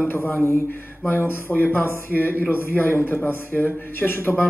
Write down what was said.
Mają swoje pasje i rozwijają te pasje. Cieszy to bardzo.